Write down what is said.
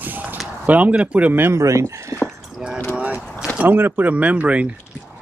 But I'm gonna put a membrane. Yeah, I know. I'm gonna put a membrane.